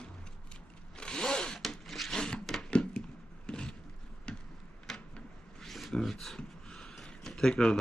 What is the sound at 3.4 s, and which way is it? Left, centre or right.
Vehicle, centre.